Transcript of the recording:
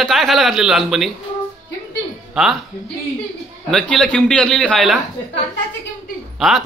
काय खायला घातलेलं लहानपणी? खिमटी. हा, नक्कीला खिमटी घातलेली खायला? कांद्याची खिमटी. हा.